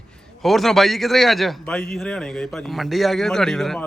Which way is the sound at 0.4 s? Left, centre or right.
Centre.